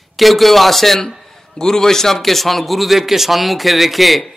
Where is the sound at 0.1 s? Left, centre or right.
Centre.